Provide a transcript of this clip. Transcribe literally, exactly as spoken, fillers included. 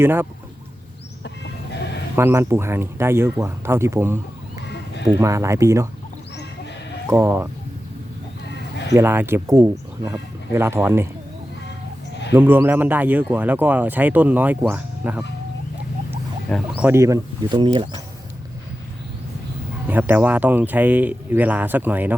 อยู่นะครับ มันมันปลูกห่างนี่ได้เยอะกว่า เท่าที่ผม ปลูกมาหลายปีเนาะ ก็ เวลาเก็บกู้นะครับ เวลาถอนนี่ รวมๆแล้วมันได้เยอะกว่า แล้วก็ใช้ต้นน้อยกว่านะครับ ข้อดีมันอยู่ตรงนี้แหละ นะครับแต่ว่าต้องใช้เวลาสักหน่อยเนาะ